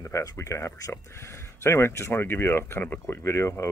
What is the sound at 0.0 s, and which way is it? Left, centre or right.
Speech, left.